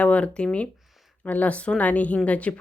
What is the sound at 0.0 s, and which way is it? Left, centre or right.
Speech, left.